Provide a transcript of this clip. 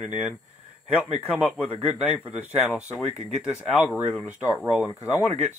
In. Help me come up with a good name for this channel so we can get this algorithm to start rolling, because I want to get